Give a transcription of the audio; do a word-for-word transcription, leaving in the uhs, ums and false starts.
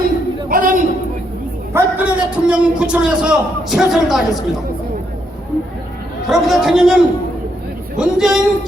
바른 박근혜 대통령 구출을 위해서 최선을 다하겠습니다. 트럼프 대통령님, 문재인.